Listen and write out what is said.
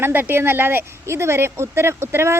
തട്ടിയെന്നല്ലാതെ ഇതുവരെ ഉത്തരവാദിത്തം.